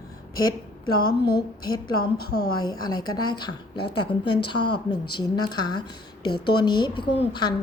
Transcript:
เพชรล้อมมุก เพชรล้อมพลอยอะไรก็ได้ค่ะ แล้วแต่เพื่อนๆชอบ 1 ชิ้นนะคะ เดี๋ยวตัวนี้พี่กุ้งพัน